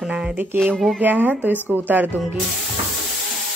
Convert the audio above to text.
है। देखिए हो गया है तो इसको उतार दूंगी।